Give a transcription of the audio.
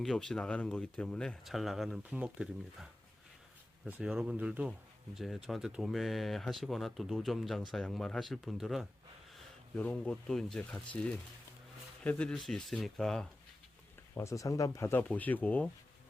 관계없이 나가는 거기 때문에 잘 나가는 품목들입니다. 그래서 여러분들도 이제 저한테 도매하시거나 또 노점 장사 양말 하실 분들은 이런 것도 이제 같이 해드릴 수 있으니까 와서 상담 받아 보시고.